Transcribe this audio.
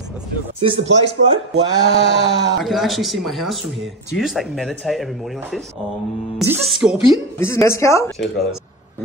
Let's do it, bro. Is this the place, bro? Wow. I can actually see my house from here. Do you just meditate every morning like this? Is this a scorpion? This is mezcal? Cheers, brothers.